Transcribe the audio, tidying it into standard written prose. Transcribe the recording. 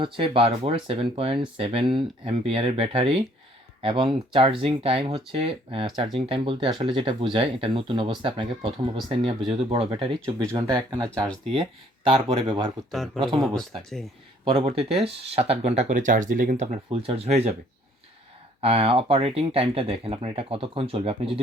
হচ্ছে 12 ভোল্ট 7.7 অ্যাম্পিয়ারের ব্যাটারি এবং চার্জিং টাইম হচ্ছে, চার্জিং টাইম বলতে আসলে যেটা বোঝায়, এটা নতুন অবস্থায় আপনাকে প্রথম অবস্থায় নিয়ে, যেহেতু বড় ব্যাটারি, 24 ঘন্টা একটানা চার্জ দিয়ে তারপরে ব্যবহার করতে হবে প্রথম অবস্থায়। পরবর্তীতে 7-8 ঘন্টা করে চার্জ দিলে কিন্তু আপনার ফুল চার্জ হয়ে যাবে। অপারেটিং টাইমটা দেখেন আপনার এটা কতক্ষণ চলবে। আপনি যদি